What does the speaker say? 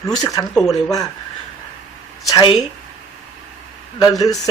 รู้สึกทั้งตัวเลยว่า ใช้ ระลึก